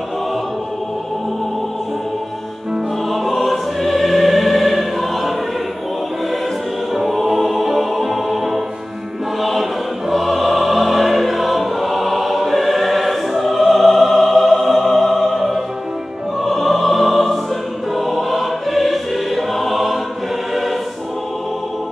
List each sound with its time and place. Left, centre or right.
3.1 s music: centre
6.9 s music: centre
17.9 s choir: centre